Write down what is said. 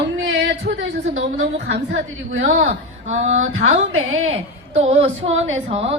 영미에 초대해 주셔서 너무너무 감사드리고요. 다음에 또 수원에서.